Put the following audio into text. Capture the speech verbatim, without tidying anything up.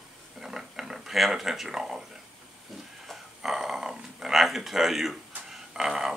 And I've been, I've been paying attention to all of them. Um, and I can tell you, uh,